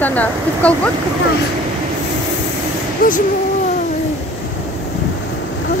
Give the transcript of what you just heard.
Штанах. Ты в колготках? Да. Боже мой.